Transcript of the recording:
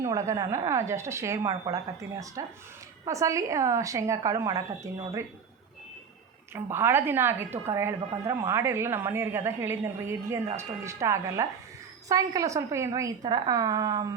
ಒಳಗೆ ನಾನು just share ಮಾಡ್ಕೊಳಕತ್ತೀನಿ ಅಷ್ಟೆ. ಮಸಾಲೆ ಶೇಂಗಾ ಕಾಳು ಮಾಡಾಕತ್ತೀನಿ ನೋಡಿರಿ. ಭಾಳ ದಿನ ಆಗಿತ್ತು ಕರೆ ಹೇಳ್ಬೇಕಂದ್ರೆ ಮಾಡಿರಲಿಲ್ಲ. ನಮ್ಮ ಮನೆಯವ್ರಿಗೆ ಅದ ಹೇಳಿದ್ನಲ್ರಿ, ಇಡ್ಲಿ ಅಂದ್ರೆ ಅಷ್ಟೊಂದು ಇಷ್ಟ ಆಗಲ್ಲ. ಸಾಯಂಕಾಲ ಸ್ವಲ್ಪ ಏನರ ಈ ಥರ.